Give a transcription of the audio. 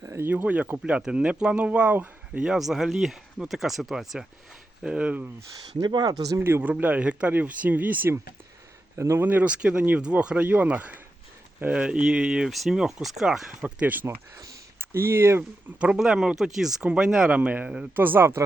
Його я купляти не планував. Я взагалі, ну, така ситуація. Небагато землі обробляю, гектарів 7-8, але вони розкидані в двох районах і в сімьох кусках фактично. І проблеми ото ті з комбайнерами, то завтра.